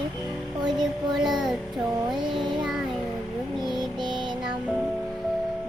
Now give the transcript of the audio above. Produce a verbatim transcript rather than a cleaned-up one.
ഒരു കുളിർച്ചോലയായൊഴുകിയിടേണം.